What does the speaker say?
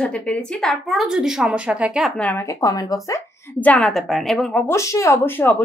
বোঝাতে পেরেছি। তারপরও যদি সমস্যা থাকে আপনারা আমাকে কমেন্ট বক্সে জানাতে পারেন এবং অবশ্যই অবশ্যই অবশ্যই।